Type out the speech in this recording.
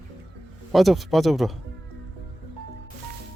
빠져버려, 빠져버려.